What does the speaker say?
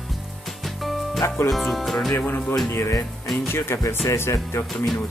L'acqua e lo zucchero devono bollire all'incirca per 6, 7, 8 minuti.